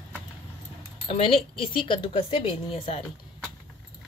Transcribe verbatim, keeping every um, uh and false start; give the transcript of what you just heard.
और मैंने इसी कद्दूकस से बेली है सारी।